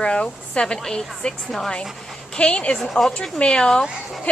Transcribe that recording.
7869. Kane is an altered male.